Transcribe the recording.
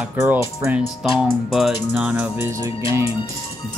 Girlfriend's thong, but none of it's a game.